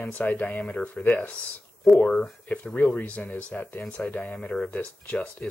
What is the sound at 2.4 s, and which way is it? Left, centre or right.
Speech, centre.